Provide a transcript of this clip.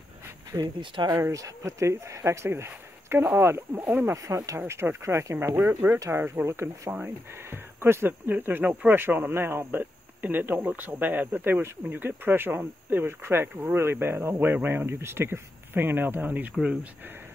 See, these tires, actually, it's kind of odd. Only my front tire started cracking. My rear tires were looking fine. Of course, there's no pressure on them now, and it don't look so bad. But they was, when you get pressure on, they was cracked really bad all the way around. You could stick your fingernail down these grooves.